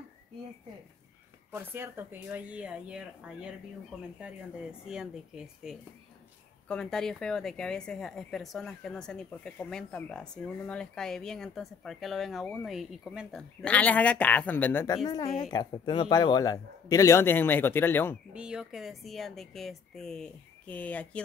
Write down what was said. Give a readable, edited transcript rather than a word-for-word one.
Y por cierto, que yo allí ayer vi un comentario donde decían de que comentario feo de que a veces es personas que no sé ni por qué comentan, ¿verdad? Si uno no les cae bien, entonces ¿para qué lo ven a uno y comentan? No les haga caso, ¿verdad? No les haga caso, usted no pare bola. Tira el león, dije en México, tira el león. Vi yo que decían de que aquí